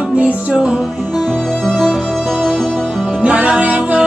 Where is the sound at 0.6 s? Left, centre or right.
Centre.